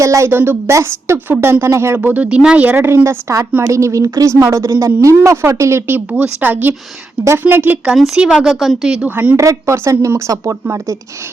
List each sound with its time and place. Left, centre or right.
0.0 s a woman's voice: right
0.3 s a woman's voice: right
0.7 s a woman's voice: right
2.0 s speech: right
2.7 s a woman's voice: right
5.9 s speech: centre
7.9 s speech: centre
9.0 s speech: right
9.4 s a woman's voice: right